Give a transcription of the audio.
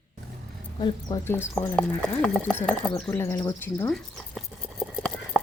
చేసుకోవాలన్నమాట. ఇది చూసారా కొబ్బరి కూరలాగా ఎలాగొచ్చిందో.